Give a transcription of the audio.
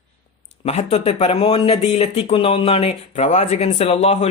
മഹത്വത്തെ പരമോന്നതിയിലെത്തിക്കുന്ന ഒന്നാണ് പ്രവാചകൻ സല്ലല്ലാഹു.